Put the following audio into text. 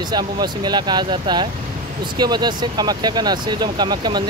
जिसे अम्बुबाची मेला कहा जाता है, उसके वजह से कामाख्या का नर्सरी जो कामाख्या मंदिर।